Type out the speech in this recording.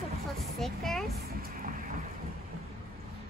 Stickers.